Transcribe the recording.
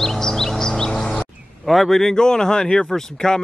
All right, we didn't go on a hunt here for some common